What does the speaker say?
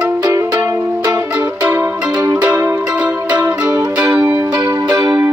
(no speech)